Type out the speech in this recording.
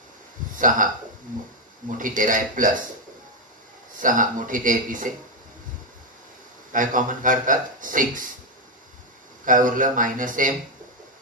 सहा मोठी 13 आहे, प्लस सहा मोठी 33 आहे. काय कॉमन काढतात? सिक्स. काय उरलं? Minus M.